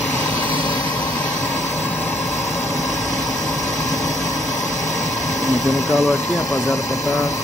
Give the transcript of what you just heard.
Mantendo o calor aqui, rapaziada, pra tá